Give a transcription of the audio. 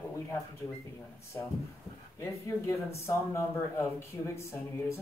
What we'd have to do with the units. So if you're given some number of cubic centimeters